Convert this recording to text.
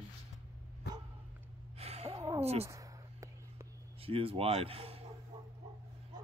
It's just, she is wide.